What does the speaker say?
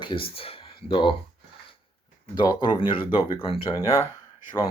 Jest również do wykończenia.